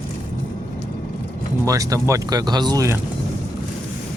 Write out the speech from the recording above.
Бачите, батько як газує.